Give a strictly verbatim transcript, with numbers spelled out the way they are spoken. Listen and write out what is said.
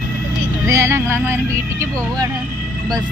ഇത് ഞാൻ ഞങ്ങളങ്ങനെ വീട്ടിലേക്ക് പോവുകയാണ്. ബസ്.